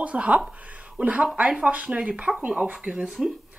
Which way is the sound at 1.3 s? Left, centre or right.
Right.